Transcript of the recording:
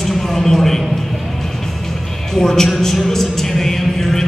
Tomorrow morning for church service at 10 a.m. here in